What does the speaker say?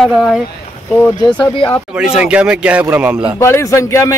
गया है। तो जैसा भी आप बड़ी संख्या में क्या है पूरा मामला? बड़ी संख्या में।